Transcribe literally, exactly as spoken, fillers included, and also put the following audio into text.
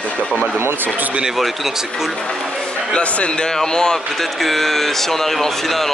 Donc il y a pas mal de monde, ils sont tous bénévoles et tout, donc c'est cool. La scène derrière moi, peut-être que si on arrive en finale,